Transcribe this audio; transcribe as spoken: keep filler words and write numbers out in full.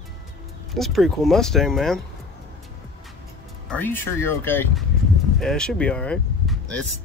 This is a pretty cool Mustang, man. Are you sure you're okay? Yeah, it should be all right. It's